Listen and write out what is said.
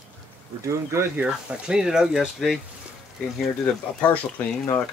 We're doing good here. I cleaned it out yesterday in here, did a partial cleaning, not a